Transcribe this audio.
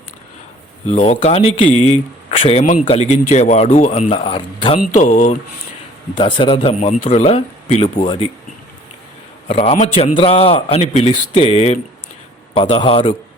లోకానికి క్షేమం కలిగించేవాడు అన్న అర్థంతో దశరథ మంత్రుల పిలుపు అది. రామచంద్ర అని పిలిస్తే 16.